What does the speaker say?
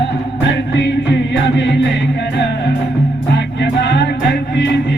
धरतीची आम्ही लेकर, भाग्यवान धरतीची.